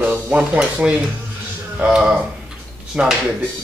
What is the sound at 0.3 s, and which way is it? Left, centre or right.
A man's voice, centre.